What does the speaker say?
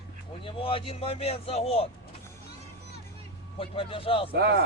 У него один момент за год. Хоть побежал. Да.